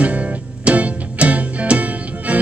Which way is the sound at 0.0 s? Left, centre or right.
Right.